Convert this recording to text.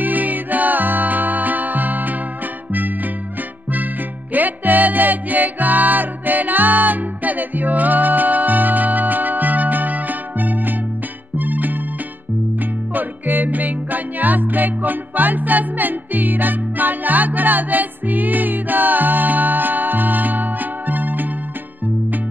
Que te de llegar delante de Dios, porque me engañaste con falsas mentiras, malagradecida.